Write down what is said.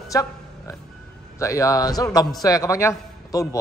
Chắc. Đấy. Dạy rất là đầm xe các bác nhá. Tôn vỏ.